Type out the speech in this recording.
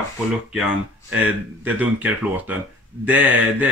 På luckan, det dunkar i plåten. Det